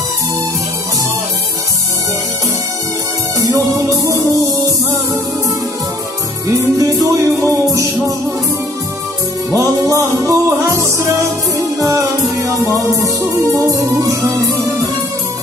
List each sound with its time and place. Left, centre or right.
3.5 s music: right
6.8 s music: right
9.5 s music: right